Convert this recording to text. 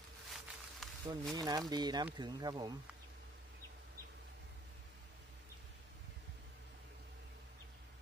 ต้นนี้น้ำดีน้ำถึงครับผม